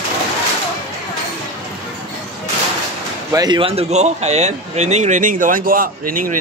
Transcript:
Where you want to go, Cayenne? Raining, raining, don't want go out. Raining, raining.